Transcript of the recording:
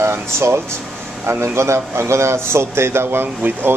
And salt, and I'm gonna saute that one with.